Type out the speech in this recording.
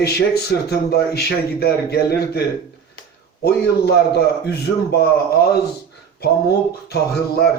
Eşek sırtında işe gider gelirdi. O yıllarda üzüm bağı az, pamuk, tahıllar.